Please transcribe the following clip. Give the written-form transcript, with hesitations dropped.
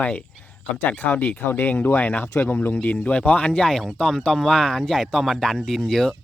กำจัดข้าวดีดข้าวเด้งด้วยนะครับ ช่วยบำรุงดินด้วยเพราะอันใหญ่ของต้อมต้อมว่าอันใหญ่ต้อมมาดันดินเยอะ